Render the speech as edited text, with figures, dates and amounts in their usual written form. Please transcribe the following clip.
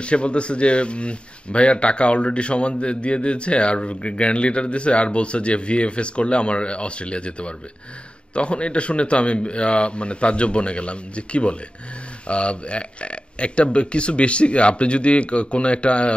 সে বলতেছে যে ভাইয়া টাকা অলরেডি সমান দিয়ে দিয়েছে আর গ্র্যান্ড লিটার দিয়েছে, আর বলছে যে ভিএফএস করলে আমার অস্ট্রেলিয়া যেতে পারবে। তখন এটা শুনে তো আমি মানে তাজ্জব বনে গেলাম যে কি বলে। একটা কিছু বেশি আপনি যদি কোনো একটা